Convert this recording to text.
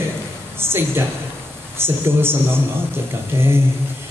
စိတ်ဓာတ် စတိုးစလောင်းနော် တတတဲ့။